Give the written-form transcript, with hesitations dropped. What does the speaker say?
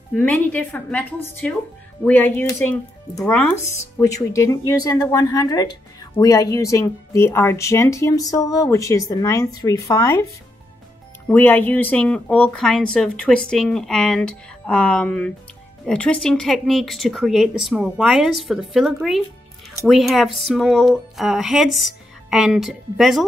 Many different metals too. We are using brass, which we didn't use in the 100. We are using the Argentium silver, which is the 935. We are using all kinds of twisting and twisting techniques to create the small wires for the filigree. We have small heads and bezel.